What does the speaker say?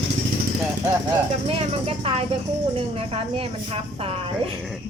นี่กับแม่มันก็ตายไปคู่หนึ่งนะคะ แม่มันทับตาย